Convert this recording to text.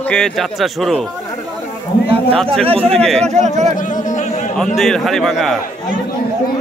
যাত্রা শুরু, যাচ্ছে কোন দিকে? মন্দির হাড়িভাঙা।